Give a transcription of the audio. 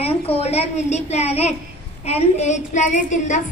And cold and windy planet and eighth planet in the.